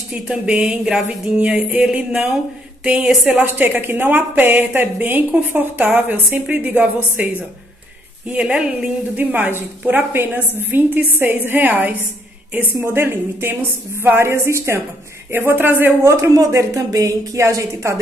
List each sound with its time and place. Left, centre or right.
0.1 s a sound: centre
3.3 s a woman's voice: right
12.8 s a woman's voice: right
16.5 s speech: right
17.4 s a woman's voice: right